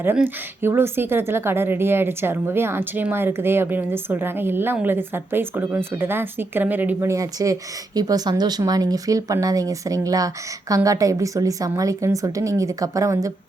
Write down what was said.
இவ்வளோ சீக்கிரத்தில் கடை ரெடி ஆகிடுச்சா, ரொம்பவே ஆச்சரியமாக இருக்குதே அப்படின்னு வந்து சொல்கிறாங்க. எல்லாம் உங்களுக்கு சர்ப்ரைஸ் கொடுக்கணும்னு சொல்லிட்டு தான் சீக்கிரமே ரெடி பண்ணியாச்சு. இப்போ சந்தோஷமாக நீங்கள் ஃபீல் பண்ணாதீங்க சரிங்களா? கங்காட்டை எப்படி சொல்லி சமாளிக்கணும்னு சொல்லிட்டு நீங்கள் இதுக்கப்புறம் வந்து.